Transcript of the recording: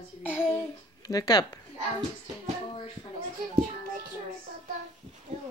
Look up. The arms extend forward for an extended child's pose.